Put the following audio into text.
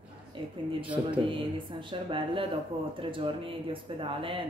E quindi il giorno di San Charbel, dopo 3 giorni di ospedale.